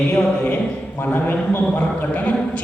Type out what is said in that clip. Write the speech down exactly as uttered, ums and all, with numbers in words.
ಮನವೆಂಬ ಮರ್ಕಟನ.